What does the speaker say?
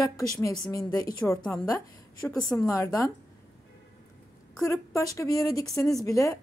Kış mevsiminde iç ortamda şu kısımlardan kırıp başka bir yere dikseniz bile.